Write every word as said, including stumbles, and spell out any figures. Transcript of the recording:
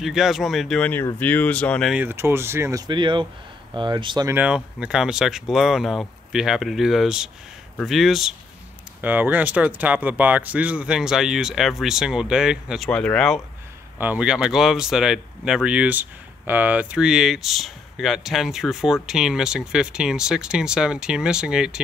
If you guys want me to do any reviews on any of the tools you see in this video, uh, just let me know in the comment section below and I'll be happy to do those reviews. Uh, we're gonna start at the top of the box. These are the things I use every single day. That's why they're out. Um, we got my gloves that I never use. Uh, three eighths. We got ten through fourteen, missing fifteen, sixteen, seventeen, missing eighteen.